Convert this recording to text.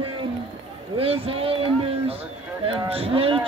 Liz Islanders and Trojans.